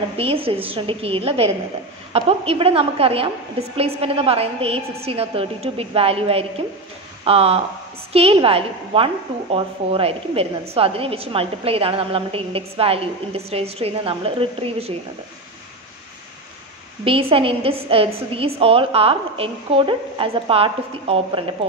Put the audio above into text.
Base രജിസ്റ്ററിന്റെ കീഴിൽ വരുന്നത്. അപ്പം ഇവിടെ നമുക്കറിയാം, ഡിസ്പ്ലേസ്മെൻറ്റ് എന്ന് പറയുന്നത് 8, 16 or 32 bit value ആയിരിക്കും. Scale value 1, 2 or 4 ആയിരിക്കും വരുന്നത്. സോ അതിനെ വെച്ച് മൾട്ടിപ്ലൈ ചെയ്താണ് നമ്മൾ നമ്മുടെ index value index രജിസ്റ്ററിൽ നിന്ന് നമ്മൾ റിട്രീവ് ചെയ്യുന്നത്. Base and index, so these all are encoded as a part of the operand. അപ്പോൾ